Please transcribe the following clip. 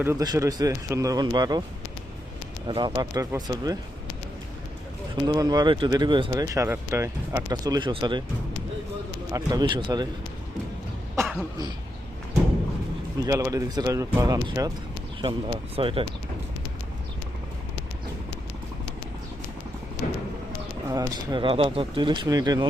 উদ্দেশ্যে রয়েছে সুন্দরবন 12, রাত 8টার পর ছাড়বে। সুন্দরবন 12 একটু দেরি করে ছাড়ে, 8:30টায়, 8:40ও ছাড়ে, 8:20ও ছাড়ে। বিকালবাড়ি দিকে ছেড়ে আসবে ফারহান 7, সন্ধ্যা 6টায়। আর রাত 8টা 30 মিনিটে।